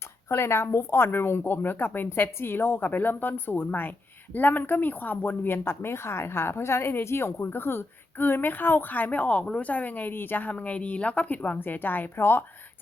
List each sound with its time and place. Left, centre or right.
0.3 s speech: left